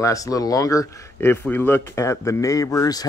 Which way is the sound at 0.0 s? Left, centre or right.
Centre.